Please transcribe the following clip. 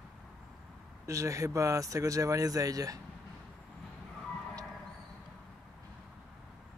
Że chyba z tego drzewa nie zejdzie.